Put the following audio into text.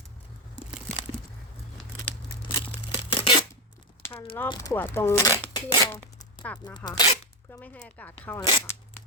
พันรอบขวดตรงที่เราตัดนะคะ เพื่อไม่ให้อากาศเข้านะคะ